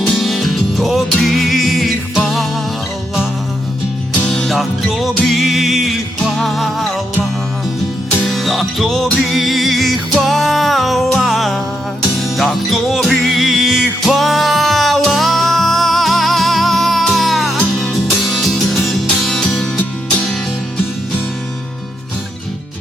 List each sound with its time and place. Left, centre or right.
0.2 s music: centre
4.3 s music: centre
8.2 s music: centre